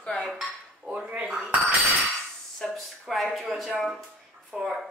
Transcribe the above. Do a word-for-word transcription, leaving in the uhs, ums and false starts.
Subscribe already, subscribe to my channel for.